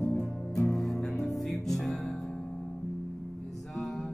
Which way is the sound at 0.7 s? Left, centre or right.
Centre.